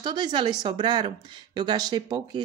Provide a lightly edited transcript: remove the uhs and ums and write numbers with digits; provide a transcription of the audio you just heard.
Todas elas sobraram, eu gastei pouquíssimo.